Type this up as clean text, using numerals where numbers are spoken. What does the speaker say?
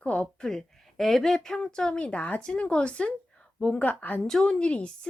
그 어플, 앱의 평점이 낮은 것은 뭔가 안 좋은 일이 있을